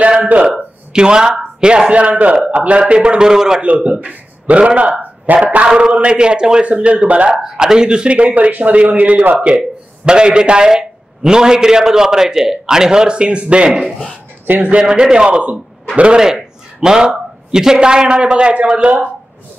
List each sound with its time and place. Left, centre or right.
0.2 s speech: right
0.5 s a man's voice: right
3.6 s speech: right
5.9 s a man's voice: right
6.6 s speech: right
7.5 s a man's voice: centre; by 9.2 s right
9.5 s a man's voice: right
13.7 s a man's voice: centre
16.8 s a man's voice: centre